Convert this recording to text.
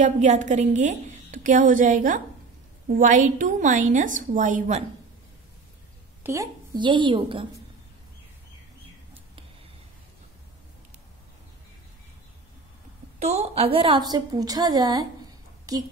आप ज्ञात करेंगे तो क्या हो जाएगा, y2 minus y1, ठीक है, यही होगा। तो अगर आपसे पूछा जाए कि